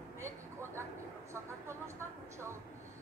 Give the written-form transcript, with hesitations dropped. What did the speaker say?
მეტი კონტაქტი მაქვს საქართველოსთან, ვმუშაობ.